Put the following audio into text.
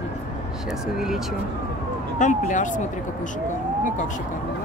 Сейчас увеличим. Там пляж, смотри, какой шикарный. Ну как шикарный, да?